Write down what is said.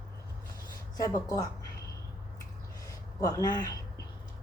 ใส่บักกอก กอกนา